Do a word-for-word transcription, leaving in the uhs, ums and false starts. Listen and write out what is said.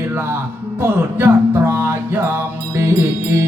ลาเปิดยาตรายามดี